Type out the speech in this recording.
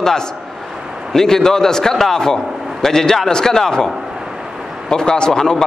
Doodaas ninkii dooda iska dhaafo, gajajacda iska dhaafo, qofkaas waxaan u.